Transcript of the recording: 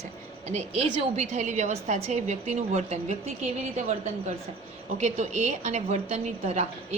અને એ જે ઊભી થયેલી વ્યવસ્થા છે એ વ્યક્તિનું વર્તન, વ્યક્તિ કેવી રીતે વર્તન કરશે, ઓકે, તો એ અને વર્તનની તરાહ.